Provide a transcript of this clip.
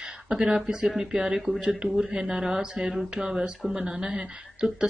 अगर आप किसी अपने प्यारे को जो दूर है, नाराज है, रूठा हुआ है, उसको मनाना है तो।